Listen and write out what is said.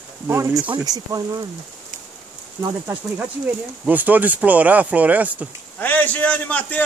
Olha que cipó enorme. Não, deve estar escorregadio ele, né? Gostou de explorar a floresta? Aê, Jeane Mateus!